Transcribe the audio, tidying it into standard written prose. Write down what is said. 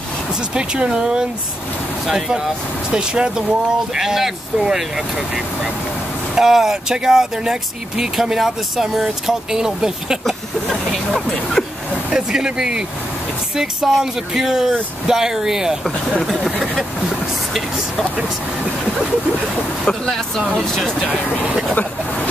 This is Picture in Ruins. Signing off. They shred the world. And that's the way the cookie crumbles. Check out their next EP coming out this summer. It's called Anal Bifida. Anal Bifida. It's gonna be 6 songs of pure diarrhea. 6 songs. The last song is just diarrhea.